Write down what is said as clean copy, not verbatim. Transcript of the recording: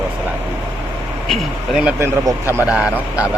สลัดดี ตัวนี้มันเป็นระบบธรรมดาเนาะตาม